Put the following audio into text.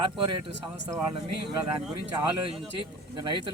Corporate సంస్థ వాళ్ళని దాని గురించి ఆలోచించి రైతులు.